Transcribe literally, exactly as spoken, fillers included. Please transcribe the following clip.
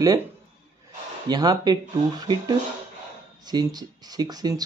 ले यहाँ पे two feet inch six inch.